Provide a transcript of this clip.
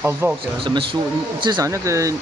哦，Vogue。什么书？你至少那个。